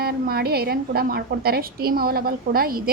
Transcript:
ಮಾಡಿ ಐರನ್ ಕೂಡ ಮಾಡ್ಕೊಡ್ತಾರೆ. ಸ್ಟೀಮ್ ಅವೈಲಬಲ್ ಕೂಡ ಇದೆ.